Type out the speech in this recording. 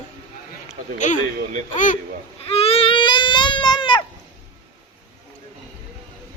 પછી વધે એવો લેતા જઈએ. વાહ.